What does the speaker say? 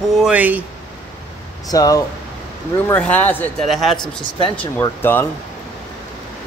Boy. So, rumor has it that I had some suspension work done.